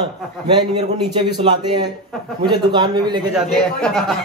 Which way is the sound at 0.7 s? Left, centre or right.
Centre.